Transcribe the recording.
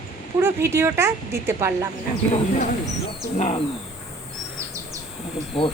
পুরো ভিডিওটা দিতে পারলাম না। না না।